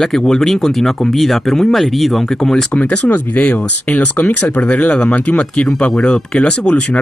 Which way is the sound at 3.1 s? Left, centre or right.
Left.